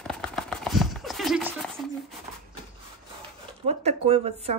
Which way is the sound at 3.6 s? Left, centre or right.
Centre.